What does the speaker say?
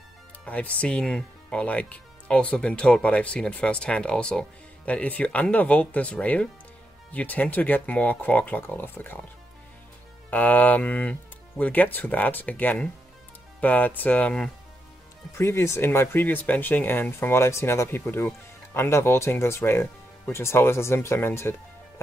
I've seen, or like also been told, but I've seen it firsthand also, that if you undervolt this rail, you tend to get more core clock out of the card. We'll get to that again, but in my previous benching and from what I've seen other people do, undervolting this rail, which is how this is implemented,